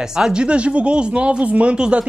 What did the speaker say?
A Adidas divulgou os novos mantos da